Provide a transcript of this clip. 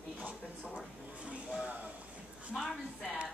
The open sore. Wow. Marvin said.